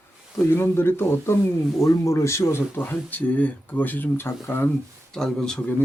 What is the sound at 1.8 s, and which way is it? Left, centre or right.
Speech, left.